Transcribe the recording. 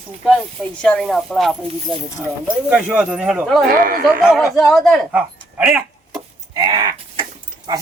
છૂટા પૈસા લઈને આપણા આપણી રીતના જતું રહેવાનું, બરાબર? કશું વાંધો નહીં, હેડો. ચલો હેડો, તો જવું તો હશે, આવો તાણે. હા, અરે.